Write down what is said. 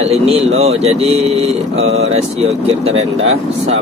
Ini low, jadi rasio gear terendah.